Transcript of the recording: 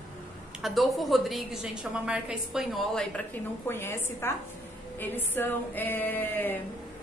Adolfo Rodrigues, gente, é uma marca espanhola aí, pra quem não conhece, tá? Eles são...